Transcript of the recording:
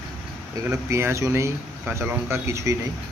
এখানে পেঁয়াজও নেই, কাঁচা লঙ্কা কিছুই নেই।